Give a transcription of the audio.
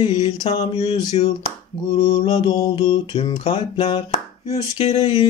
Değil tam 100 yıl, gururla doldu tüm kalpler. 100 kere.